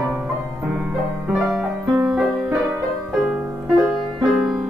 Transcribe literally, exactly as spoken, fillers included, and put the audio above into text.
(no speech)